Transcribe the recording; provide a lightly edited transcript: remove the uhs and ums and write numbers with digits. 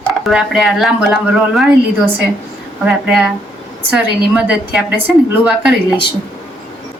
હવે આપણે આ લાંબો લાંબો રોલ વાળી લીધો છે. હવે આપણે આ છરીની મદદથી આપણે છે ને લુવા કરી લઈશું.